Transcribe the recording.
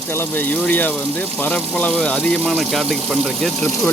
செலவு யூரியா வந்து பரப்பளவு அதிகமான காட்டுக்கு பண்ணுறதுக்கு ட்ரிப்.